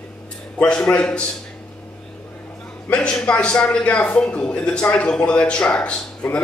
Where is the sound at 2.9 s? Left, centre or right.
Centre.